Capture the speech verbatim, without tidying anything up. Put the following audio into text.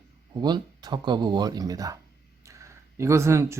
혹은 tug of war입니다. 이것은